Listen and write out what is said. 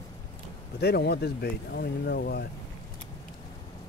But they don't want this bait. I don't even know why.